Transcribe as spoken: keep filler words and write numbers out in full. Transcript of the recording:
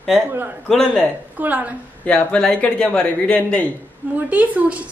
കൂളല്ലേ? കൂളാണ്. യാ, അപ്പൊ ലൈക്ക് അടിക്കാൻ പറയും. വീഡിയോ എന്റെ മുടി സൂക്ഷിച്ച്.